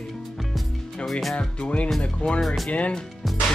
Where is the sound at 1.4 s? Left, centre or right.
Left.